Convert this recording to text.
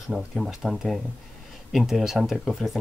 Es una opción bastante interesante que ofrecen.